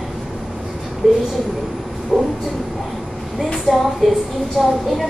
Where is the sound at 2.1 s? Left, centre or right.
Centre.